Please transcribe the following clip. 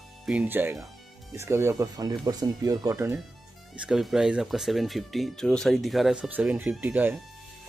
Print जाएगा। इसका भी आपका 100% प्योर कॉटन है। इसका भी प्राइस आपका 750। जो साड़ी दिखा रहा है सब 750 का है।